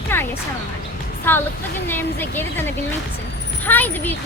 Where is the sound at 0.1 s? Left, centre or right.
Centre.